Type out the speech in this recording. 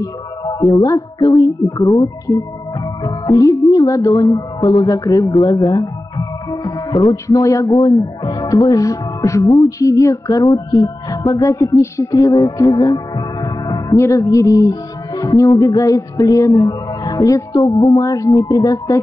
И ласковый, и кроткий, лизни ладонь, полузакрыв глаза. Ручной огонь, твой жгучий век короткий, погасит несчастливая слеза. Не разъярись, не убегай из плена, листок бумажный предоставь.